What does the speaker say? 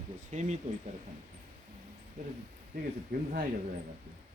그 샘이 또 있다 이렇게 하니까. 그래서 저기서 병사하기가 그래가지고.